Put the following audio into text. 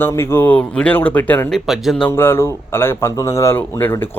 మీకు వీడియోలో కూడా పెట్టానండి. 18 అంగుళాలు అలాగే 19 అంగుళాలు ఉండేటువంటి.